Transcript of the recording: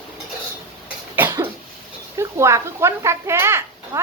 คือขัวคือคนคักแท้